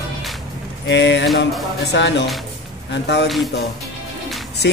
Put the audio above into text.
Eh, ano, sa ano, ang tawag dito,